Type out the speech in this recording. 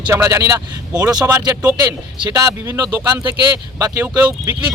আমরা জানি না। পৌরসভার যে টোকেন সেটা বিভিন্ন দোকান থেকে বা কেউ কেউ বিক্রি।